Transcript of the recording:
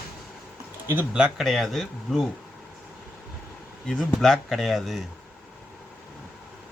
இது பிளாக் கிடையாது, ப்ளூ. இது பிளாக் கிடையாது.